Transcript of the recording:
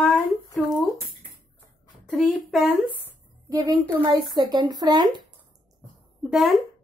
1, 2, 3 pens giving to my second friend. Then